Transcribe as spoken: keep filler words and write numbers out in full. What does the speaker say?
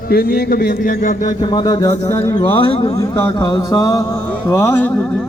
اینیاں کو بینتیاں کردیاں کھما دا جاچکاں جی۔ واہگرو جی کا خالصہ، واہگرو جی۔